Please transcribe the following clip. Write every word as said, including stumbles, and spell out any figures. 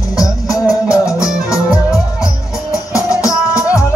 रंग लायो।